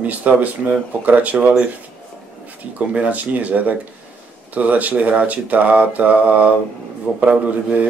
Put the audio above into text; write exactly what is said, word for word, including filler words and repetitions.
Místo, aby jsme pokračovali v, v té kombinační hře, tak to začali hráči tahat a, a opravdu, kdyby